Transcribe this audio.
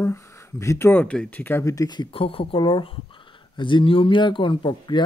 ভিতৰতে ঠিকাভিত্তিক শিক্ষকসকলৰ যি নিয়মীয়াকৰণ প্ৰক্ৰিয়া।